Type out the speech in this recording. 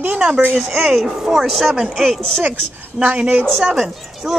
Number is A4786987. It's a little